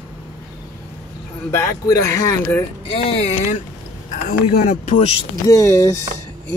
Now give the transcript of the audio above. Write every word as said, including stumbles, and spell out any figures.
I'm back with a hanger, and we're gonna push this.